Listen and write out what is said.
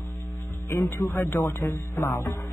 into her daughter's mouth.